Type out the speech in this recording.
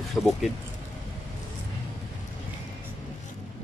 Sa bukid.